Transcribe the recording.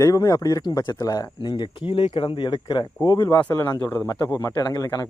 தெய்வமே அப்படி இருக்கும் பட்சத்தில் நீங்கள் கீழே கிடந்து எடுக்கிற கோவில் வாசலில் நான் சொல்கிறது, மற்ற இடங்களில் கணக்கு.